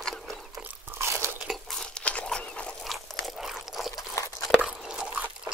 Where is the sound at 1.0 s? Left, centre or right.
Right.